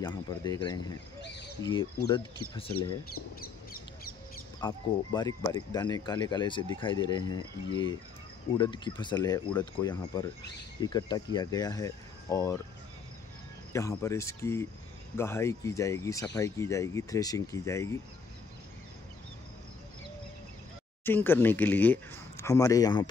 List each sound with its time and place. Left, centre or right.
0.0 s speech: centre
3.3 s a sound: left
4.6 s speech: centre
13.7 s speech: centre
21.0 s speech: centre